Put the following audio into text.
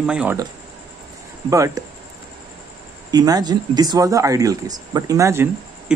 My order. But imagine this was the ideal case. But imagine